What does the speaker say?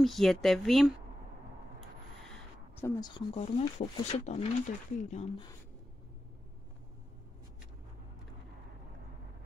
ետևի։ Սա մեզ խանգարում է, ֆոկուսը տանում է դեպի իրան։